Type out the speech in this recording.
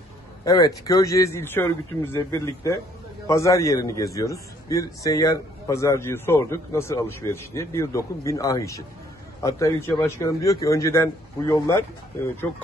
Evet, Köyceğiz ilçe örgütümüzle birlikte pazar yerini geziyoruz. Bir seyyar pazarcıyı sorduk nasıl alışveriş diye. Bir dokun bin ah işi. Hatta ilçe başkanım diyor ki önceden bu yollar çok